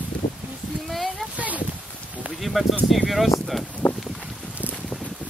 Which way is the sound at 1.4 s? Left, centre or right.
Right.